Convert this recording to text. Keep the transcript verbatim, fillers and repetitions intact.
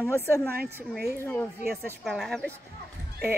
Emocionante mesmo ouvir essas palavras. É,